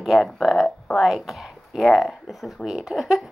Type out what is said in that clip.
Again, but like, yeah, this is weird.